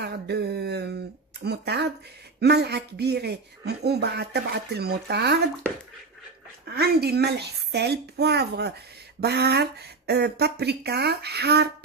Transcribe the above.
De moutarde، ملعقة كبيرة مقوبعة تبعت الموتارد. عندي ملح، sel، poivre، بهار، بابريكا حار.